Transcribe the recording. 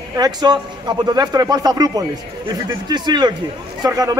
Έξω από το δεύτερο ΕΠΑΛ Σταυρούπολης. Οι φοιτητικοί σύλλογοι σε οργανωμένη.